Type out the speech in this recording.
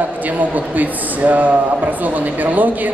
Где могут быть образованы берлоги.